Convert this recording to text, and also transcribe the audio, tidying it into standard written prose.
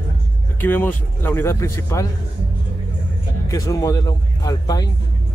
Aquí vemos la unidad principal, que es un modelo Alpine.